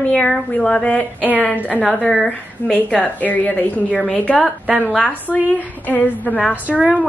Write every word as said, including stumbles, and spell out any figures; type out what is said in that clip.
Mirror, we love it. And another makeup area that you can do your makeup. Then lastly is the master room.